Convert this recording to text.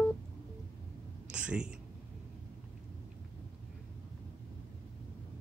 See?